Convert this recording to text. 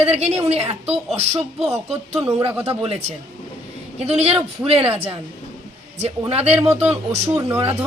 এদেরকে নিয়ে উনি এত অসভ্য অকথ্য নোংরা কথা বলেছেন, কিন্তু উনি যেন ভুলে না যান যে ওনাদের মতন অসুর নরাধম।